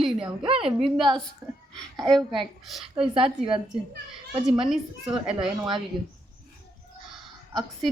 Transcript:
આમ કહેવાય ને બિંદાસ, એવું કાંઈક. તો એ સાચી વાત છે. પછી મનીષ, એટલે એનું આવી ગયું. અક્ષિત.